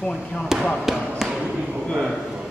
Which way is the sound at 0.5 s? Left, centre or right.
Centre.